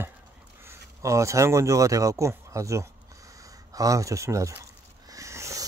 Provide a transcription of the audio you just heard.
자연 건조가 돼갖고 아주 좋습니다. 아주.